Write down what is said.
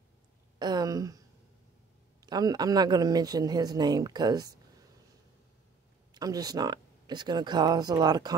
I'm not going to mention his name because I'm just not. It's going to cause a lot of